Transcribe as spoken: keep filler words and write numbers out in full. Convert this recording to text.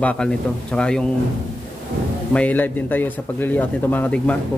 Bakal nito. Tsaka yung may live din tayo sa pagli-layout nito mga kadigma.